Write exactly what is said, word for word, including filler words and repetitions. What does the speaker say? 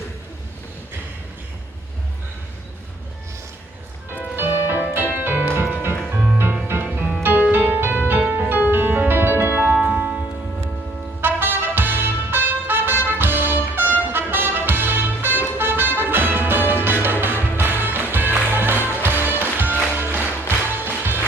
(no speech)